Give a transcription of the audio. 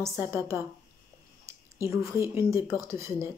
Lança papa. Il ouvrit une des portes-fenêtres.